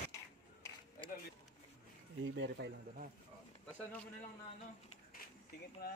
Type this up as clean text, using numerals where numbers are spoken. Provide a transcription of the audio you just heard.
I-verify lang doon ha. Tapos ano mo na lang na ano. Tingin mo na.